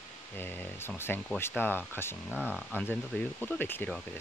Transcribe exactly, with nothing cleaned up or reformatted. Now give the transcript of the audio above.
えー、その先行した家臣が安全だということで来てるわけです。